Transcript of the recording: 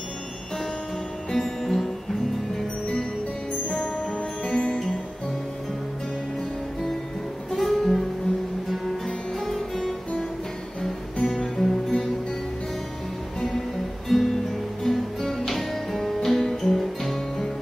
(no speech)